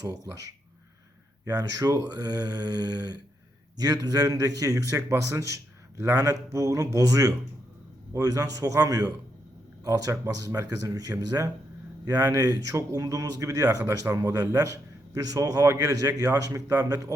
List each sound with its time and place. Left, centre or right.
0.0 s a man's voice: right
1.5 s a man's voice: right